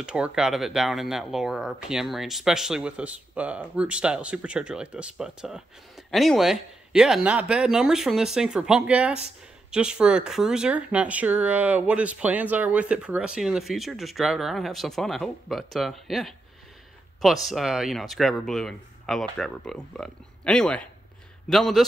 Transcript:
Torque out of it down in that lower RPM range, especially with a root style supercharger like this. But anyway, yeah, not bad numbers from this thing for pump gas, just for a cruiser. Not sure what his plans are with it progressing in the future. Just drive it around and have some fun, I hope. But yeah. Plus, you know, it's Grabber Blue, and I love Grabber Blue. But anyway, done with this.